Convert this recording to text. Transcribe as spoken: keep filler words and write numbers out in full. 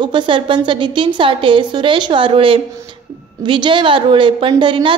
उपसरपंच नितीन साठे, सुरेश वारुळे, विजय वारुळे, पंढरीनाथ.